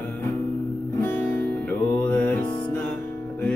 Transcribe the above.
I know that it's not.